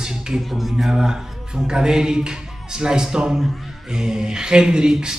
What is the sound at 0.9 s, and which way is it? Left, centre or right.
A man's voice, centre.